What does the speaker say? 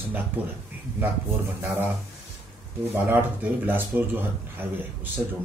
नागपुर है, नागपुर भंडारा, तो बालाघाट होते हुए बिलासपुर जो हाईवे है उससे जोड़ना।